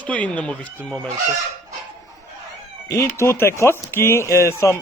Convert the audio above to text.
Tu inny mówi w tym momencie. I tu te kostki są.